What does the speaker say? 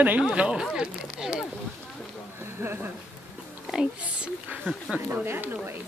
You know. Nice. I know that noise.